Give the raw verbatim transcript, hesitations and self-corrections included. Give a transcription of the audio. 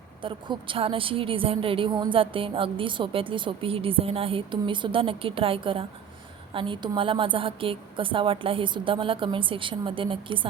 तर खूप छान अशी ही डिझाईन रेडी होऊन जाते. अगदी सोप्यातली सोपी ही डिझाईन आहे. तुम्हीसुद्धा नक्की ट्राय करा आणि तुम्हाला माझा हा केक कसा वाटला हे सुद्धा मला कमेंट सेक्शनमध्ये नक्की सांगा.